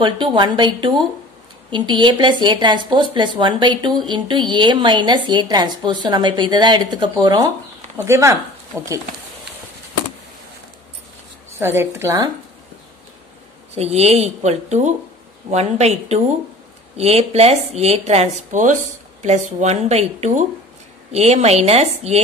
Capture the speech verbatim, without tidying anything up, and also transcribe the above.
Equal to one by two into A plus A transpose plus one by two into A minus A transpose. So நம்ம இப்போ இதை தான் எடுத்துக்க போறோம், ஓகேவா? Okay, so அதை எடுத்துக்கலாம். So A equal to one by two A plus A transpose plus one by two A minus A.